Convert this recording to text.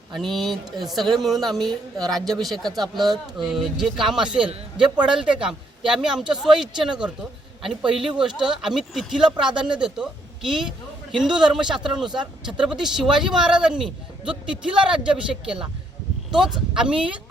आणि सगळे मिळून आम्ही राज्याभिषेकाचं आपलं जे काम असेल, जे पडेल ते काम, ते आम्ही आमच्या स्वइच्छेनं करतो. आणि पहिली गोष्ट, आम्ही तिथीला प्राधान्य देतो की हिंदू धर्मशास्त्रानुसार छत्रपती शिवाजी महाराजांनी जो तिथीला राज्याभिषेक केला तोच आम्ही.